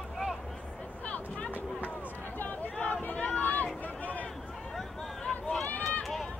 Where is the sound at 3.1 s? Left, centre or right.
Left.